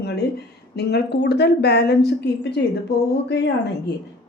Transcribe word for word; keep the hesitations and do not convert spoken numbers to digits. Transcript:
നിങ്ങൾ കൂടുതൽ balance keep ചെയ്ത് പോവുകയാണെങ്കിൽ.